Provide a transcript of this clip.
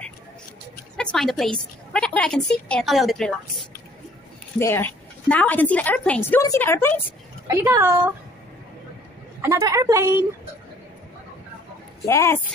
Let's find a place where I can sit and a little bit relax. There. Now I can see the airplanes. Do you want to see the airplanes? There you go. Another airplane. Yes.